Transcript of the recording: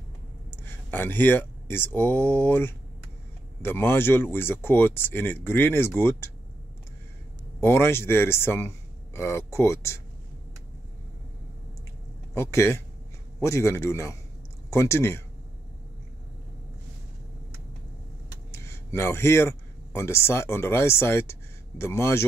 And here is all the module with the codes in it. Green is good. Orange, there is some code. Okay, what are you going to do now? Continue. Now here on the side, on the right side, the module.